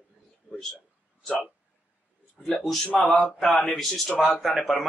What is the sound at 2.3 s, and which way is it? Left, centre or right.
Speech, centre.